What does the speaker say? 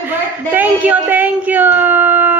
Thank you, thank you.